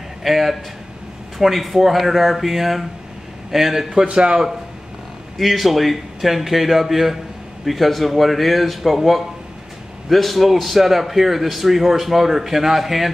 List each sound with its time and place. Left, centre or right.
0.2 s a man's voice: centre
3.9 s a man's voice: right
5.4 s a man's voice: centre